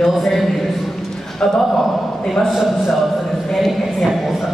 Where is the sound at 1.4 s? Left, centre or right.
Left.